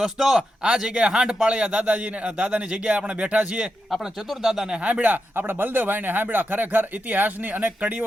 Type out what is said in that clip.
દોસ્તો, આ જગ્યાએ હાંડ પાળિયા દાદાની જગ્યાએ આપણે બેઠા છીએ. આપણે ચતુર દાદાને સાંભળ્યા, આપણે બલદેવભાઈને સાંભળ્યા. ખરેખર ઇતિહાસની અનેક કડીઓ.